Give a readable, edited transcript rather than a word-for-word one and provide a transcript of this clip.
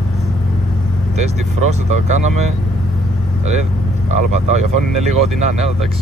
Test defrost τα κάναμε. Ρε, άλλο πατάω, η οθόνη είναι λίγο ό,τι να είναι, αλλά εντάξει.